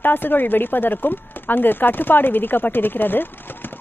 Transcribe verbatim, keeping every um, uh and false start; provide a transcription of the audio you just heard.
பட்டாசுகள் வெடிப்பதற்கும் அங்கு கட்டுப்பாடு விதிக்கப்பட்டிருக்கிறது.